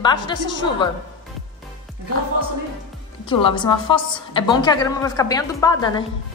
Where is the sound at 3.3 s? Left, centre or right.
Centre.